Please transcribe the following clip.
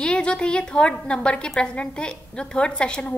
ये जो थे ये थर्ड नंबर के प्रेसिडेंट थे, जो थर्ड सेशन।